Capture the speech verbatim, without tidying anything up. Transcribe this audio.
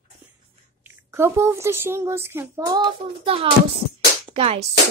Couple of the shingles can fall off of the house, guys.